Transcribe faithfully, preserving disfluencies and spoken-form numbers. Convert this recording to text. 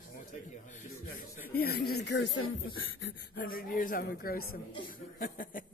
It won't take you a hundred years. Yeah, just grow some. Hundred years, I'm gonna grow some.